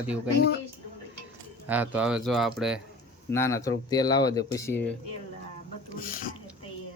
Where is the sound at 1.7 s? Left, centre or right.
Centre.